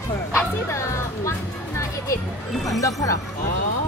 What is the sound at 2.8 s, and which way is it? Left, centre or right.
Speech, left.